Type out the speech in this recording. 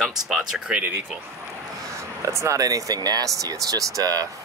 Dump spots are created equal. That's not anything nasty, it's just